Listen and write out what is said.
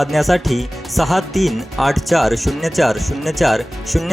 साधण्यासाठी 638404040.